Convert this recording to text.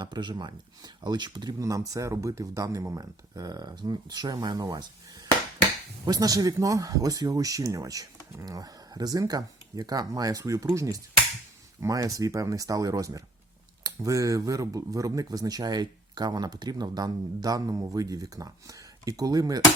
Прижимання. Але чи потрібно нам це робити в даний момент? Що я маю на увазі? Ось наше вікно, ось його ущільнювач. Резинка, яка має свою пружність, має свій певний сталий розмір. Виробник визначає, яка вона потрібна в даному виді вікна. І коли ми